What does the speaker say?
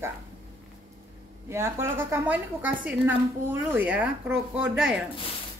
Kak. Ya, kalau kakak mau ini aku kasih 60 ya, krokodil.